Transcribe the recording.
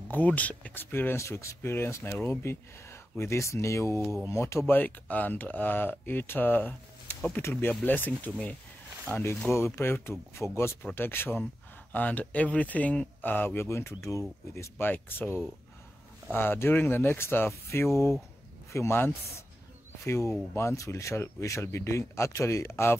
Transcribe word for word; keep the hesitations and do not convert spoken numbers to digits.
Good experience to experience Nairobi with this new motorbike, and uh, it uh, hope it will be a blessing to me. And we go, we pray to for God's protection and everything uh, we are going to do with this bike. So uh, during the next uh, few few months, few months we shall we shall be doing. Actually, I've